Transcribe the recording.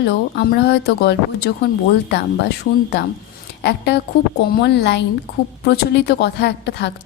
আমরা হয়তো গল্প যখন বলতাম বা শুনতাম, একটা খুব কমন লাইন, খুব প্রচলিত কথা একটা থাকতো।